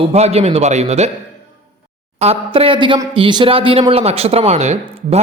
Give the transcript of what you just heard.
സൗഭാഗ്യം എന്ന് പറയുന്നത്. അത്രയധികം ഈശ്വരാധീനമുള്ള നക്ഷത്രമാണ്.